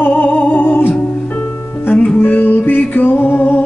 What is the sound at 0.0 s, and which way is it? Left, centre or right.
Music, left.